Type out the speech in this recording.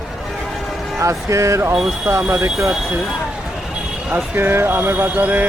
আজকের অবস্থা আমরা দেখতে পাচ্ছি, আজকে আমের বাজারে।